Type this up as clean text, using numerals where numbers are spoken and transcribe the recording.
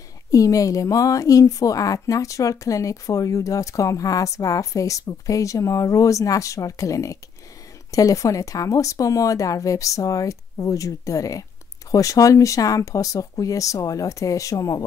ایمیل ما info@naturalclinicforyou.com هست و Facebook page ما Rose Natural Clinic. تلفن تماس با ما در وبسایت وجود داره. خوشحال می‌شم پاسخگوی سوالات شما.